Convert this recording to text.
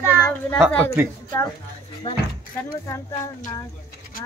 Please.